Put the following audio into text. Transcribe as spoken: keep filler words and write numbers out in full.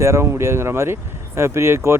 சேரவும் முடியாதுங்கிற மாதிரி பெரிய கோர்ட்.